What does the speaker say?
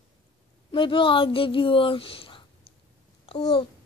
Maybe I'll give you a little.